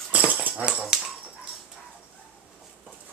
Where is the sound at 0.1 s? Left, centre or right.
Right.